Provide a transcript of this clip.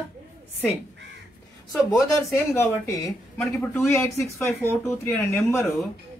Same. So both are same కాబట్టి మనకి ఇప్పుడు 2865423 అనే నెంబరు.